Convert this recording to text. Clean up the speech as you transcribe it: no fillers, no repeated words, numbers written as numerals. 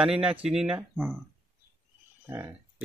জানি না, চিনি না। হ্যাঁ।